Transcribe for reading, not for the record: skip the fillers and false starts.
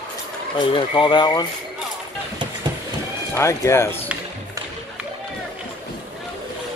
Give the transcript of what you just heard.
Oh, you're going to call that one? I guess.